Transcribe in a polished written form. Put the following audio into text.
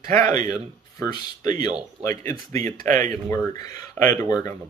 Italian for steel. Like, it's the Italian word. I had to work on the